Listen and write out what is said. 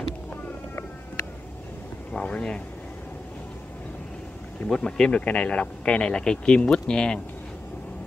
Vào đó nha. Kim quýt mà kiếm được cây này là đọc cây này là cây kim quýt nha.